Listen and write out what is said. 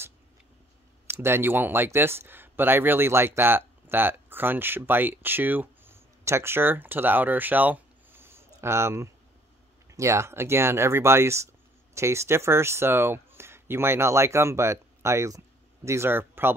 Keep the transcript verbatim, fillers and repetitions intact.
then you won't like this. But I really like that, that crunch, bite, chew texture to the outer shell. Um, yeah, again, everybody's taste differs, so you might not like them, but I these are probably